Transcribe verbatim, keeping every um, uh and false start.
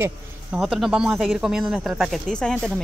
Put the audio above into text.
Nosotros nos vamos a seguir comiendo nuestra taquetiza, gente.